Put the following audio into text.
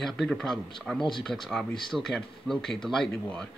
Have bigger problems. Our multiplex army still can't locate the Lightning Ward.